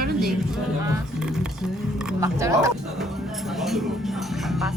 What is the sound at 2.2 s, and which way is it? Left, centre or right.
Speech, centre.